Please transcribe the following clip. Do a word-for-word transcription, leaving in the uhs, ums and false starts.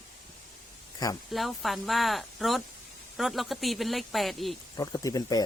ครับ แล้วฝันว่ารถรถเราก็ตีเป็นเลขแปดอีก รถก็ตีเป็นแปด